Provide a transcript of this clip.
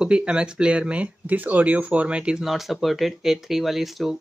भी MX player में this audio format is not supported A3 वाली जो।